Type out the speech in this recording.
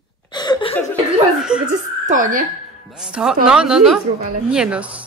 Będzie 100, nie? 100? No. Litrów, ale... Nie no.